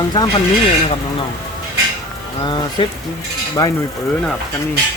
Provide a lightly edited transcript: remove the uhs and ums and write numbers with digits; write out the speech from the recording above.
3,000นี้เลยนะครับน้องๆเซ็ต บายหนุ่ยเป๋อนะครับคันนี้